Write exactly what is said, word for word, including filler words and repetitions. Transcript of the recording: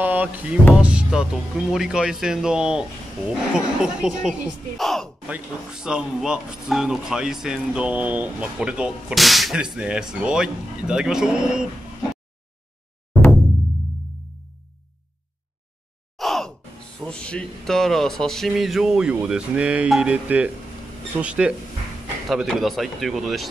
来ました、特盛り海鮮丼。おほほほほ。はい、奥さんは普通の海鮮丼、まあ、これとこれですね。すごい、いただきましょう。そしたら刺身醤油をですね入れて、そして食べてくださいということでし